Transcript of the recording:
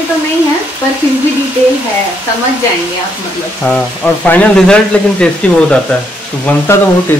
तो नहीं है पर फिर भी डिटेल है, समझ जाएंगे आप मतलब। हाँ, और फाइनल रिजल्ट लेकिन टेस्टी बहुत आता है, तो बनता तो बहुत टेस्टी।